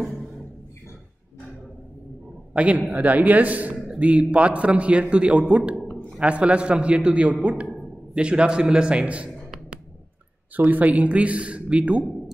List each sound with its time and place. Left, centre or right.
2.5 s a man's voice: right
10.5 s a man's voice: right